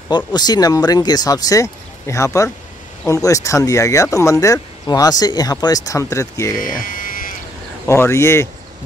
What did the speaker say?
और उसी नंबरिंग के हिसाब से यहाँ पर उनको स्थान दिया गया। तो मंदिर वहाँ से यहाँ पर स्थानांतरित किए गए हैं। और ये